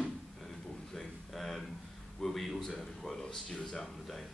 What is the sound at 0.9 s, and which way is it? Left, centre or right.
Speech, centre.